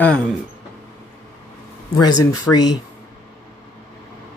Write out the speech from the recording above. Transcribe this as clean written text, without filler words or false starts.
Resin-free.